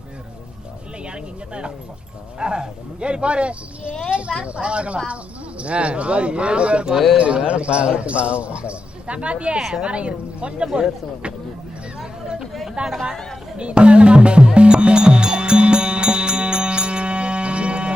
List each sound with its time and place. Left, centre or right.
1.0 s a sound: right
2.4 s speech: right
12.8 s speech: right
13.6 s music: right